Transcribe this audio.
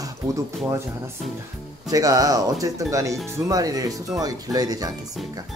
모두 부화하지 않았습니다. 제가 어쨌든 간에 이 두 마리를 소중하게 길러야 되지 않겠습니까?